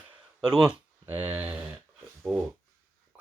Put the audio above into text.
여러분, 뭐.